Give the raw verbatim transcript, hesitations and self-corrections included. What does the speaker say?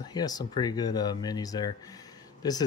He has some pretty good uh, minis there. This is.